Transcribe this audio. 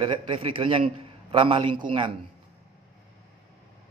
Refrigeran yang ramah lingkungan.